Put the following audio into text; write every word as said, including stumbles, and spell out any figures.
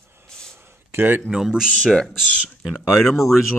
Okay, number six. An item originally